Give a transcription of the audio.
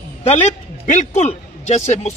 दलित बिल्कुल जैसे।